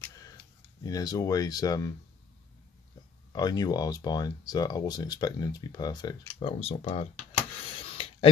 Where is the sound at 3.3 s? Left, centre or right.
Centre.